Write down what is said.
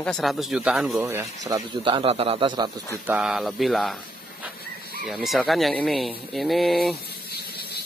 Angka 100 jutaan bro ya, 100 jutaan rata-rata 100 juta lebih lah. Ya misalkan yang ini.